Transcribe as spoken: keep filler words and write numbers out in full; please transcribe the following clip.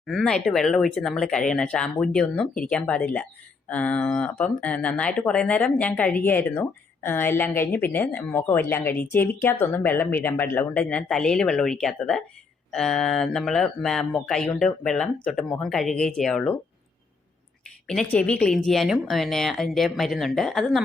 നന്നായിട്ട് വെള്ളം ഒഴിച്ച് നമ്മൾ കഴുകണം. ഷാമ്പൂവിന്റെ ഒന്നും ഇരിക്കാൻ പാടില്ല. അപ്പം നന്നായിട്ട് കുറേ നേരം ഞാൻ കഴുകിയായിരുന്നു. എല്ലാം കഴിഞ്ഞ് പിന്നെ മുഖം എല്ലാം കഴുകി. ചെവിക്കകത്തൊന്നും വെള്ളം വീഴാൻ പാടില്ല. അതുകൊണ്ട് ഞാൻ തലയിൽ വെള്ളം ഒഴിക്കാത്തത്. നമ്മൾ കൈ കൊണ്ട് വെള്ളം തൊട്ട് മുഖം കഴുകുകയേ ചെയ്യാവുള്ളൂ. പിന്നെ ചെവി ക്ലീൻ ചെയ്യാനും പിന്നെ അതിന്റെ മരുന്നുണ്ട്. അത്.